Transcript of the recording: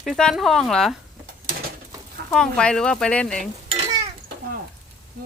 พี่สั้นห้องเหรอ ห้องไปหรือว่าไปเล่นเอง อ้าว